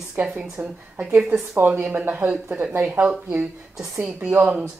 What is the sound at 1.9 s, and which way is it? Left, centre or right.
Speech, right.